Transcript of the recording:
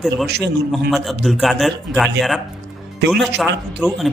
વર્ષીય નૂર મોહમ્મદ અબ્દુલ કાદર ગાલિયારા, તેઓના ચાર પુત્રો અને